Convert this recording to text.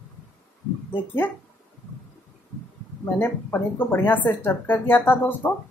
देखिए मैंने पनीर को बढ़िया से स्टर कर दिया था दोस्तों।